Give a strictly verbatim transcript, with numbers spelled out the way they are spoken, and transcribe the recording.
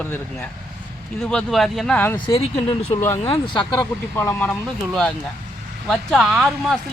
இருக்குங்க. இது வந்து பார்த்திங்கன்னா அந்த செரிக்கன்றுன்னு சொல்லுவாங்க, அந்த சக்கரை குட்டி பழ மரம்னு சொல்லுவாங்க. வச்ச ஆறு மாதத்துல.